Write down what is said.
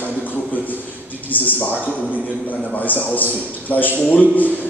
Keine Gruppe, die dieses Vakuum in irgendeiner Weise ausfüllt. Gleichwohl